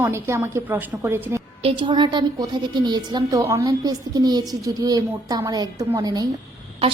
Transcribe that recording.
অনেকে আমাকে প্রশ্ন করেছেন এই ঝর্ণাটা আমি কোথা থেকে নিয়েছিলাম, তো অনলাইন পেজ থেকে নিয়েছি, যদিও এই মুহূর্তে আমার একদম মনে নেই। আর